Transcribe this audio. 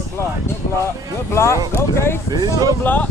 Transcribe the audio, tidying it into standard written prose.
Block, good block, good block. Okay, good block.